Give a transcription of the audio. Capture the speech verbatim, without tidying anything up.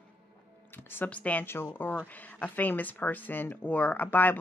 substantial, or a famous person, or a Bible.